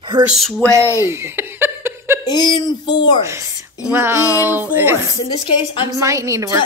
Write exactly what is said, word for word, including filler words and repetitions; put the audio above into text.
Persuade. Enforce. You Well, enforce. In this case, I'm you might need to work.